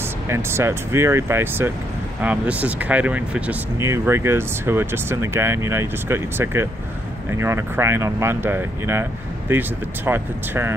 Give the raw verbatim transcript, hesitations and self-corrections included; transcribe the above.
And so it's very basic. Um, this is catering for just new riggers who are just in the game. You know, you just got your ticket and you're on a crane on Monday, you know. These are the type of terms.